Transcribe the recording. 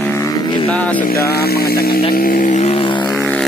Kita sudah mengecek-ngecek.